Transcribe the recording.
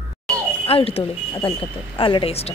അത് എടുത്തോളി, ആ തലക്കത്ത് നല്ല ടേസ്റ്റാണ്.